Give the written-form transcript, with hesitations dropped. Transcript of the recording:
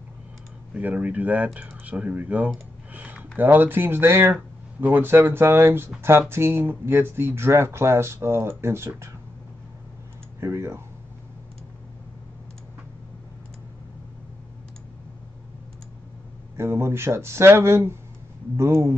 We got to redo that. So here we go. Got all the teams there. Going 7 times. Top team gets the draft class insert. Here we go. And the money shot 7. Boom.